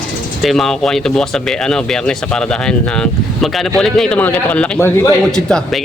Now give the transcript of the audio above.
Ito yung mga kukuha nyo ito bukas sa Biyernes sa paradahan ng magkano po ulit nga ito mga ganito kalaki? Makikita mo 80. May